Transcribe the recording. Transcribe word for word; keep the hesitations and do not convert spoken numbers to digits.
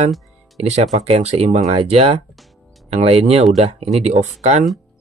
Ini saya pakai yang seimbang aja. Yang lainnya udah ini di off kan.